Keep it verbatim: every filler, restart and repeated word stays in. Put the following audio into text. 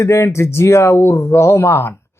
President Ziaur Rahman.